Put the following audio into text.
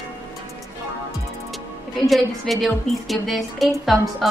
If you enjoyed this video, please give this a thumbs up.